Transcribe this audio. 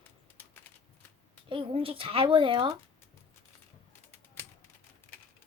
여기 공식 잘 보세요.